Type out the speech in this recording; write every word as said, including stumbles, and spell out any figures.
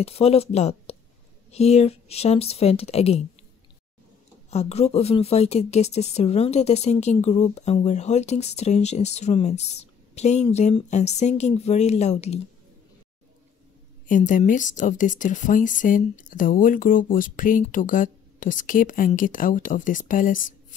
Full of blood. Here, Shams fainted again. A group of invited guests surrounded the singing group and were holding strange instruments, playing them and singing very loudly. In the midst of this terrifying scene, the whole group was praying to God to escape and get out of this palace.